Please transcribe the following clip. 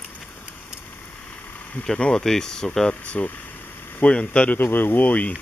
Minchia, nuova tesso, cazzo. Puoi andare dove vuoi.